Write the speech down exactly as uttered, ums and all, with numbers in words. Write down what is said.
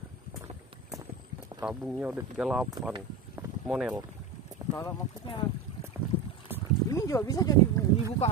Tabungnya udah tiga puluh delapan. Monel. Kalau maksudnya ini juga bisa jadi dibuka.